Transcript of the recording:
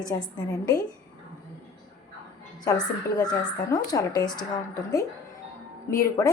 చేస్తున్నానండి. చాలా సింపుల్గా చేస్తాను, చాలా టేస్టీగా ఉంటుంది. మీరు కూడా.